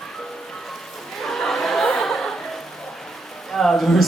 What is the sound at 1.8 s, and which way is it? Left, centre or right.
Chuckle, centre.